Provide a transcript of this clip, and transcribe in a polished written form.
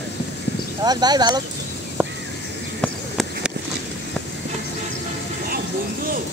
ভাই ভালো।